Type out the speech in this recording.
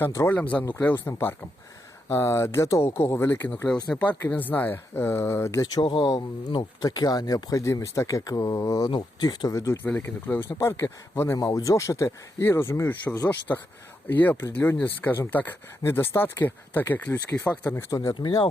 Контролем за нуклеусним парком. Для того, у кого великі нуклеусні парки, він знає, для чого, ну, така необхідність, так як ну, ті, хто ведуть великі нуклеусні парки, вони мають зошити і розуміють, що в зошитах є определенні, скажімо так, недостатки, так як людський фактор ніхто не відміняв.